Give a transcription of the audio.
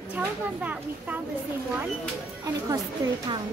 Tell them that we found the same one and it costs £3.